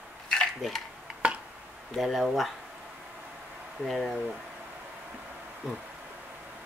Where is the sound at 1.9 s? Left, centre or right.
Centre.